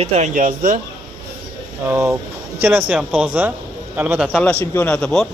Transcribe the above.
Metan gazda. Hop, ikkalasi ham toza. Albatta tanlash imkoniyati bor.